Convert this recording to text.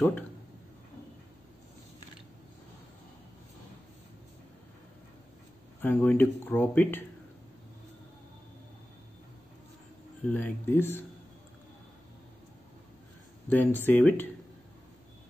I'm going to crop it like this, then save it.